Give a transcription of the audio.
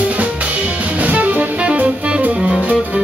(no speech)